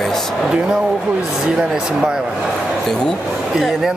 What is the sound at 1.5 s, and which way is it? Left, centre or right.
Speech, centre.